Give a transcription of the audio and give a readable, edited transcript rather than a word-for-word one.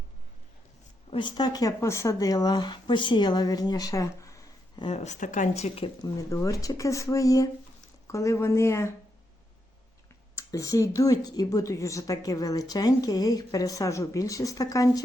Ось так я посадила, посіяла, вірніше, в стаканчики помідорчики свої. Коли вони зійдуть і будуть вже такі величенькі, я їх пересаджу в більші стаканчики.